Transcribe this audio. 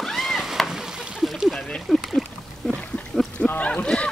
Je le savais. Oh.